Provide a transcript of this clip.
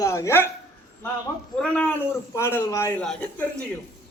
நாம புறநானூறு பாடல் வாயிலாக தெரிஞ்சுக்கிறோம்.